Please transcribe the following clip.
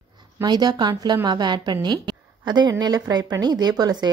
மைதா cornflour மாவை add பண்ணி அதை எண்ணெயில் ஃப்ரை பண்ணி இதே போல்.